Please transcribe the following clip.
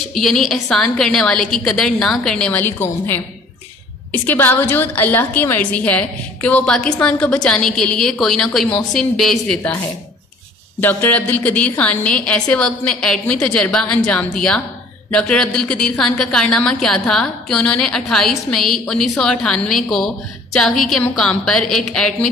यानी एहसान करने वाले की कदर ना करने वाली कौम है। इसके बावजूद अल्लाह की मर्ज़ी है कि वो पाकिस्तान को बचाने के लिए कोई ना कोई मोहसिन भेज देता है। डॉक्टर अब्दुल कदीर ख़ान ने ऐसे वक्त में एटमी तजर्बा अंजाम दिया। डॉक्टर अब्दुल कदीर ख़ान का कारनामा क्या था कि उन्होंने 28 मई 1998 को चागी के मुकाम पर एक एटमी।